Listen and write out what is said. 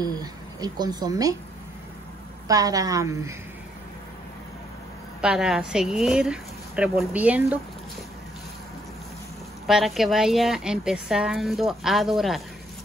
El consomé para seguir revolviendo para que vaya empezando a dorar.